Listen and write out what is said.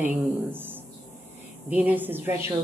Things. Venus is retro.